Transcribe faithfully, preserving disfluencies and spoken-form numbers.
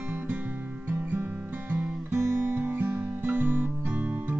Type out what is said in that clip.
(no speech)